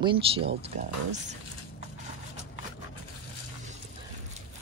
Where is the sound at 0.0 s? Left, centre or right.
Centre.